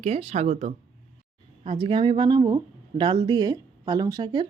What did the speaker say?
কে স্বাগত। আজকে আমি বানাবো ডাল দিয়ে পালং শাকের।